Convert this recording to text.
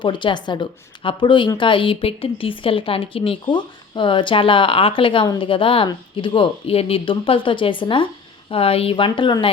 పొడి చేస్తాడు. అప్పుడు ఇంకా ఈ పెట్టెని తీసుకెళ్ళటానికి నీకు చాలా ఆకలిగా ఉంది కదా, ఇదిగో నీ దుంపలతో చేసిన ఈ వంటలు ఉన్నాయి.